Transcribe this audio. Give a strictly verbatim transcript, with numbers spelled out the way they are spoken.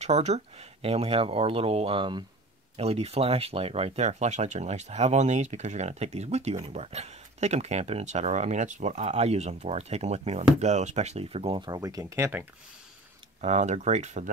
Charger, and we have our little um, L E D flashlight right there. Flashlights are nice to have on these because you're gonna take these with you anywhere. Take them camping, et cetera. I mean, that's what I, I use them for. I take them with me on the go, especially if you're going for a weekend camping. Uh, they're great for that.